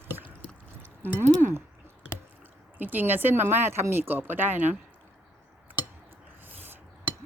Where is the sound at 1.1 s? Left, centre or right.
Right.